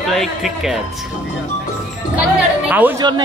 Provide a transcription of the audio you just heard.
Play cricket. How is your name?